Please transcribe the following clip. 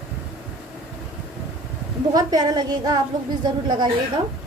बहुत प्यारा लगेगा, आप लोग भी ज़रूर लगाइएगा।